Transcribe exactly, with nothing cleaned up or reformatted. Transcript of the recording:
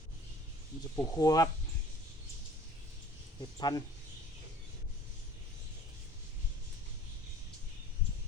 ผมจะปลูกครัวครับ เห็ดพันธุ์